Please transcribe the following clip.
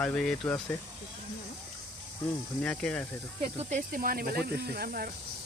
এইটো আছে। ধুনীয়া কেক আছে এইটো। কেকটো টেষ্টি, মই আনিবলৈ বহুত টেষ্টি।